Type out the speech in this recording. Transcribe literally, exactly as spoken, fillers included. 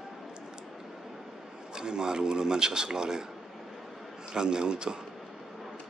Tenemos algunas manchas solares grandes juntos.